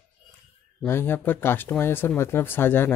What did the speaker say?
मैं यहाँ पर कस्टमाइजेशन मतलब सजाना।